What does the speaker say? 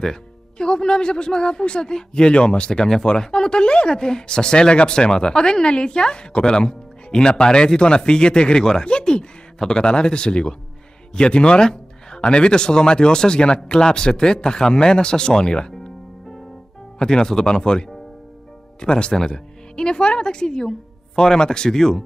Κι εγώ που νόμιζα πως με αγαπούσατε. Γελιόμαστε καμιά φορά. Μα μου το λέγατε. Σας έλεγα ψέματα. Ω, δεν είναι αλήθεια. Κοπέλα μου, είναι απαραίτητο να φύγετε γρήγορα. Γιατί; Θα το καταλάβετε σε λίγο. Για την ώρα, ανεβείτε στο δωμάτιό σας για να κλάψετε τα χαμένα σας όνειρα. Μα τι είναι αυτό το πανοφόρι; Τι παρασταίνετε; Είναι φόρεμα ταξιδιού. Φόρεμα ταξιδιού;